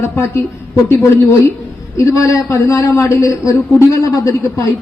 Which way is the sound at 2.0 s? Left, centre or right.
Left.